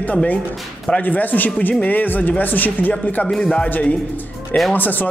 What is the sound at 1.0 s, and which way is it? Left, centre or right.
Speech, left.